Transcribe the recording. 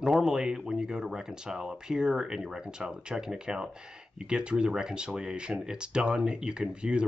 Normally, when you go to reconcile up here and you reconcile the checking account, you get through the reconciliation, it's done, you can view the